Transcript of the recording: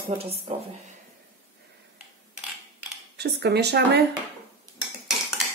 Czosnkowy. Wszystko mieszamy.